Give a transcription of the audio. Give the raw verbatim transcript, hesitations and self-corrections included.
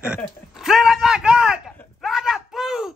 Filha da gaga! Lá da puta!